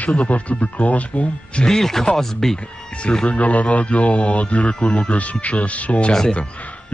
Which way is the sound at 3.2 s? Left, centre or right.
Left.